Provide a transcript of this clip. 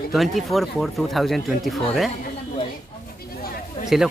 24/4/2024 é. Silo.